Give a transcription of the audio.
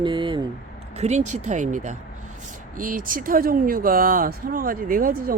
는 그린 치타입니다. 이 치타 종류가 서너 가지, 네 가지 정도.